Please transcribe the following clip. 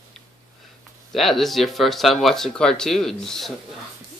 Yeah, this is your first time watching cartoons.